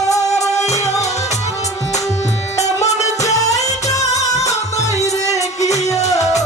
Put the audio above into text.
এমন জায়গা নাই রে গিয়া।